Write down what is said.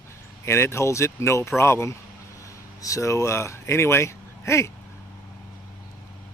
and it holds it no problem. So anyway, hey.